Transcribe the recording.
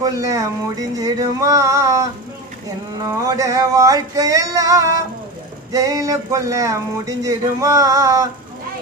முடிஞ்சிடுமா? என்னோட வாழ்க்கையெல்லாம் ஜெயிலுக்குள்ள முடிஞ்சிடுமா?